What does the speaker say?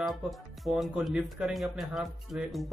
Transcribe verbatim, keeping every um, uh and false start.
आप फोन को लिफ्ट करेंगे अपने हाथ से ऊपर।